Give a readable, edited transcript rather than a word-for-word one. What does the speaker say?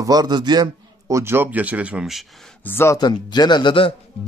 Vardır diye o cevap gerçekleşmemiş. Zaten genelde de.